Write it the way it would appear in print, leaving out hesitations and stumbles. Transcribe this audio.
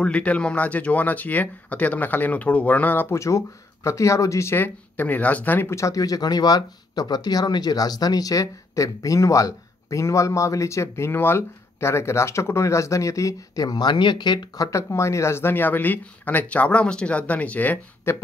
ડિટેલમાં હમણાં આજે જોવાના છીએ. અત્યારે તમને ખાલી એનું થોડું વર્ણન આપું છું. પ્રતિહારો જે છે તેમની રાજધાની પૂછાતી હોય છે ઘણીવાર, તો પ્રતિહારોની જે રાજધાની છે તે ભીનવાલમાં આવેલી છે, ભીનવાલ. ત્યારે કે રાષ્ટ્રકૂટોની રાજધાની હતી તે માન્યખેટ ખટકમાં એની રાજધાની આવેલી અને ચાવડા વંશની રાજધાની છે તે